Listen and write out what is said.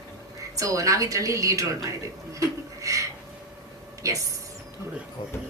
So ನಾವಿದ್ರಲ್ಲಿ lead role ಮಾಡಿದ್ದೀವಿ. S.